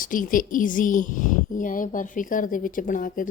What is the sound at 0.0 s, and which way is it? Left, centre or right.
A woman's voice, left.